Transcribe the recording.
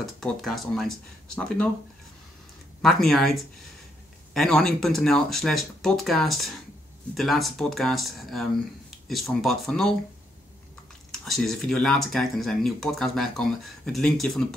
De podcast online. Snap je het nog? Maakt niet uit. ernohannink.nl/podcast. De laatste podcast is van Bart van Nol. Als je deze video later kijkt en er zijn een nieuwe podcast bijgekomen. Het linkje van de